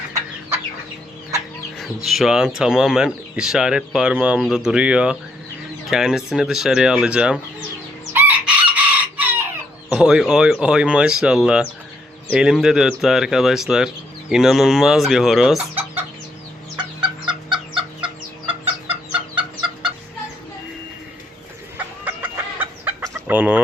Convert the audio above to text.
Şu an tamamen işaret parmağımda duruyor. Kendisini dışarıya alacağım. Oy oy oy maşallah. Elimde de öttü arkadaşlar. İnanılmaz bir horoz. Onu.